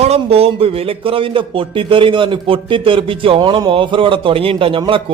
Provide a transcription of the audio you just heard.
Onam bomb വിലക്കുറവിന്റെ പൊട്ടിത്തെറി എന്ന് പറഞ്ഞ് പൊട്ടിത്തെറിപ്പിച്ച് ഓണം ഓഫർ ഇവിടെ തുടങ്ങിയിട്ടാ. നമ്മളെ.